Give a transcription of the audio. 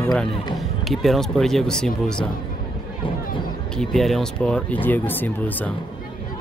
Ngorane. Kipe ya Rayon Sport igiye gusimbuza. Kipe ya Rayon Sport igiye gusimbuza.